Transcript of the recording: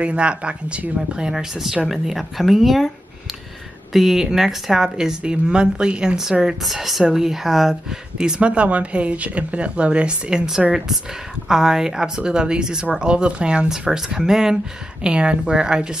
That back into my planner system in the upcoming year. The next tab is the monthly inserts. So we have these month on one page Infinite Lotus inserts. I absolutely love these. These are where all of the plans first come in and where I just